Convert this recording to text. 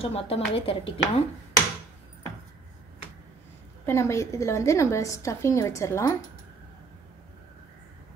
மொத்தமாகவே திரட்டிக்கலாம். இப்போ நம்ம இதில் வந்து நம்ம ஸ்டஃபிங்கை வச்சிடலாம்.